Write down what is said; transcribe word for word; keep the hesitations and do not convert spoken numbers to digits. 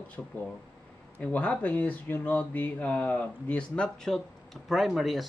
Support. And what happened is, you know, the, uh, the snapshot primary.